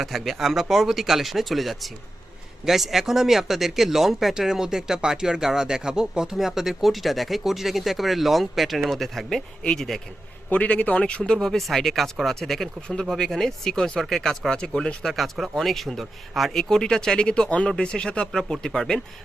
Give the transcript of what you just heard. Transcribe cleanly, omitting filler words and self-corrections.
থাকবে। আমরা পরবর্তী কালেকশনে চলে যাচ্ছি। গাইস, এখন আমি আপনাদেরকে লং প্যাটার্নের মধ্যে একটা পার্টিওয়ার গাড়া দেখাবো। প্রথমে আপনাদের কোটিটা দেখাই। কোটিটা কিন্তু একেবারে লং প্যাটার্নের মধ্যে থাকবে। এই যে দেখেন, কোটিটা কিন্তু অনেক সুন্দরভাবে সাইডে কাজ করা আছে। দেখেন খুব সুন্দরভাবে এখানে সিকোয়েন্স ওয়ার্কের কাজ করা আছে, গোল্ডেন সুতার কাজ করা, অনেক সুন্দর। আর এই কোটিটা চাইলে কিন্তু অন্য ড্রেসের সাথে আপনারা পরতে পারবেন।